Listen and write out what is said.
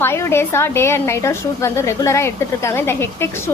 5 டேஸா day and NAITA shoot வந்து ரெகுலரா எடுத்துட்டு இருக்காங்க. இந்த ஹெக்டிக்.